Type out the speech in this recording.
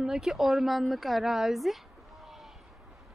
Ormanlık arazi.